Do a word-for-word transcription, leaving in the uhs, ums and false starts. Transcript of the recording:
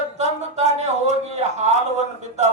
ತಂದು ತಾನೇ ಹೋಗಿ ಹಾಲುವನ್ನು ಬಿದ್ದ.